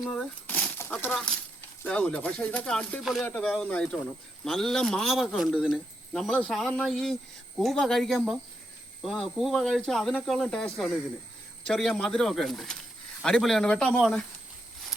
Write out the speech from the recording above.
അത്ര വേവില്ല, പക്ഷേ ഇതൊക്കെ അടിപൊളിയായിട്ട് വേവുന്ന ഐറ്റമാണ്. നല്ല മാവൊക്കെ ഉണ്ട് ഇതിന്. നമ്മൾ സാധാരണ ഈ കൂവ കഴിക്കുമ്പോൾ കൂവ കഴിച്ചാൽ അതിനേക്കാളും ടേസ്റ്റാണ് ഇതിന്. ചെറിയ മധുരമൊക്കെ ഉണ്ട്. അടിപൊളിയാണ്. വെട്ടാൻ പോവാണ്.